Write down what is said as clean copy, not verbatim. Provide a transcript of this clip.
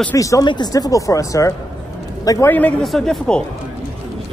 Speech. Don't make this difficult for us, sir. Like, why are you making this so difficult?